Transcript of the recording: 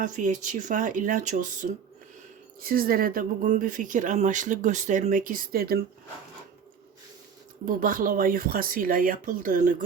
Afiyet, şifa, ilaç olsun. Sizlere de bugün bir fikir amaçlı göstermek istedim. Bu baklava yufkasıyla yapıldığını.